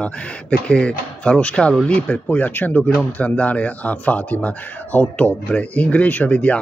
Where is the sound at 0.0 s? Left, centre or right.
Centre.